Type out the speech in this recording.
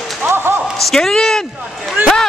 Skate it in! Pass!